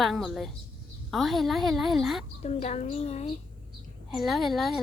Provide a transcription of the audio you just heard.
บังหมดเลย อ๋อ เห็นแล้วเห็นแล้วเห็นแล้ว ดำๆนี่ไง เห็นแล้วเห็นแล้วเห็น